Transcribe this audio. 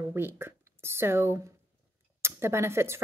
Week. So the benefits